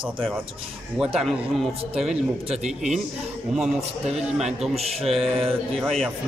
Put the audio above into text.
الصادرات ودعم المصدرين المبتدئين، هما المصدرين اللي ما عندهمش دراية في.